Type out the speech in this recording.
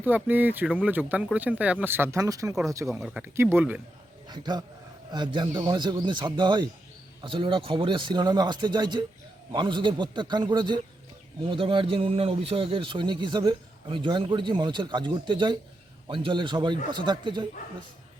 তো আপনি তৃণমূলে যোগদান করেছেন, তাই আপনার শ্রাদ্ধানুষ্ঠান করা হচ্ছে গঙ্গার ঘাটে, কি বলবেন? একটা জ্যান্ত মানুষের কোনদিন সাধ্য হয়? আসলে ওরা খবরের শিরোনামে আসতে চাইছে, মানুষ ওদের প্রত্যাখ্যান করেছে। মমতা ব্যানার্জির উন্নয়ন অভিষেকের সৈনিক হিসাবে আমি জয়েন করেছি, মানুষের কাজ করতে চাই, অঞ্চলের সবারই পাশে থাকতে চাই, ব্যাস।